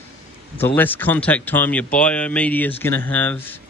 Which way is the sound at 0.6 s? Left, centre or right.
Centre.